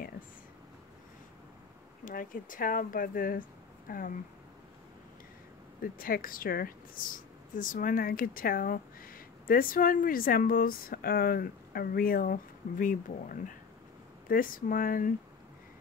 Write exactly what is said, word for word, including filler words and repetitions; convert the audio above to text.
Yes. I could tell by the um, the texture. This, this one I could tell. This one resembles a, a real reborn. This one